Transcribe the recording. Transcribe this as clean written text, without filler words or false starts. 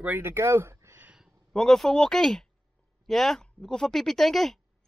Ready to go? You want to go for a walkie? Yeah? We go for pee pee tanky?